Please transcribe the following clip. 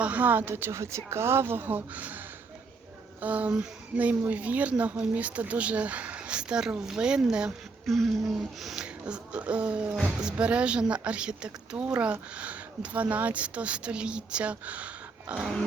Багато чого цікавого, неймовірного. Місто дуже старовинне, збережена архітектура 12 століття.